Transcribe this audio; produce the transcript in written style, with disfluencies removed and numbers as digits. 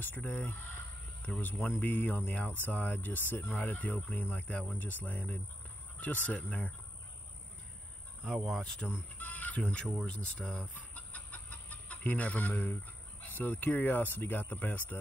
Yesterday, there was one bee on the outside just sitting right at the opening, like that one just landed, just sitting there. I watched him doing chores and stuff. He never moved. So the curiosity got the best of